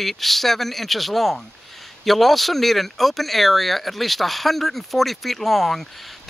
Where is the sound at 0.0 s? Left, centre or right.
Centre.